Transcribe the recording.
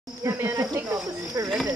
Yeah, man, I think this is terrific.